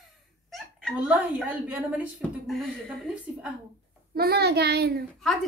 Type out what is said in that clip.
والله يا قلبي أنا ماليش في التكنولوجيا. طب نفسي في قهوة. ماما أنا جعانة. حاضر.